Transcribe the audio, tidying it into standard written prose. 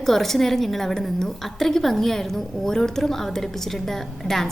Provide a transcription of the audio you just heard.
കുറച്ചു നേരം ഞങ്ങൾ അവിടെ നിന്നു. അത്രയ്ക്ക് ഭംഗിയായിരുന്നു ഓരോരുത്തരും അവതരിപ്പിച്ചിട്ടുണ്ട് ഡാൻസ്.